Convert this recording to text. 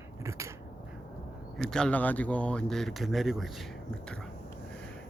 이렇게 잘라 가지고 이제 이렇게 내리고 있지, 밑으로.